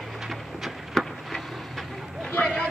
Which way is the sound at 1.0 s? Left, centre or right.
Centre.